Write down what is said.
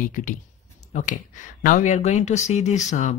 Equity. Okay, now we are going to see this.